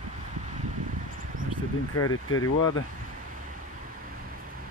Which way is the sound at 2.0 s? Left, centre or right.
Left.